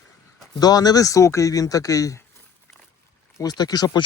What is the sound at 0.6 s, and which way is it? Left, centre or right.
A man's voice, left.